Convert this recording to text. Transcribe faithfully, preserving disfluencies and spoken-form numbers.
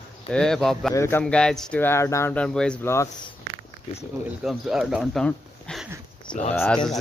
A Baba, welcome guys to our Downtown Boys vlogs. Welcome to our downtown. आज।